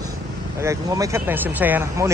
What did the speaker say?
Ở đây cũng có mấy khách đang xem xe nè.